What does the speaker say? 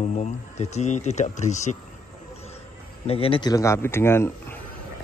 Umum, jadi tidak berisik. Ini dilengkapi dengan.